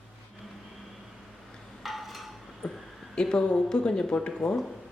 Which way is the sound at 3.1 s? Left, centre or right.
Centre.